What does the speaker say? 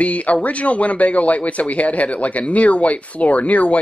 The original Winnebago lightweights that we had had like a near white floor, near white